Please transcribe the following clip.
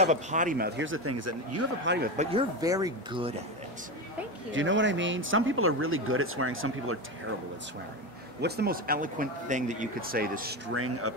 Have a potty mouth. Here's the thing is that you have a potty mouth, but you're very good at it. Thank you. Do you know what I mean? Some people are really good at swearing. Some people are terrible at swearing. What's the most eloquent thing that you could say, this string of